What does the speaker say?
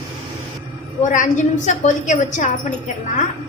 ஒரு 5 நிமிஷம் கொதிக்க வச்சு ஆஃப் பண்ணிக்கிறலாம்.